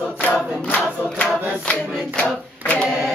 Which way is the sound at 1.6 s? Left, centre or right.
Left.